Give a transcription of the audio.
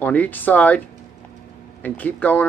On each side and keep going.